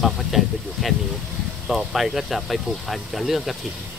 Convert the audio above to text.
ความเข้าใจไปอยู่แค่นี้ ต่อไปก็จะไปผูกพันกับเรื่องกฐิน